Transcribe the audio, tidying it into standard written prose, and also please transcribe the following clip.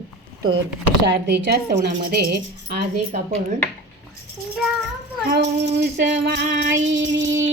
तर शारदेच्या सवणामध्ये आज एक आपण हंसवाहिनी.